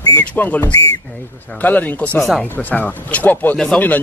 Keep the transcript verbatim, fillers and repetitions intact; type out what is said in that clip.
Umechukua ngoli nzuri. Eh, iko sawa. Coloring iko sawa. Iko sawa. Chukua po, rudi na.